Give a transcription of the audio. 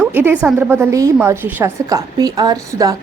ಇದೇ ಸಂದರ್ಭದಲ್ಲಿ ಮಾಜಿ ಶಾಸಕ ಪಿಆರ್ ಸುಧಾಕರ್.